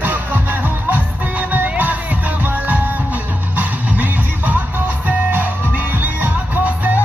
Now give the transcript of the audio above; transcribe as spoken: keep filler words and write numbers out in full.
मैं हूँ मस्ती में मस्त मलंग, मीठी बातों से नीली आंखों से।